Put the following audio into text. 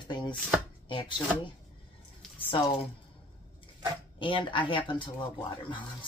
Things, actually. So, and I happen to love watermelon.